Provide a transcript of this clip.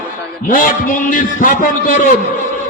মঠ মন্দির স্থাপন করুন।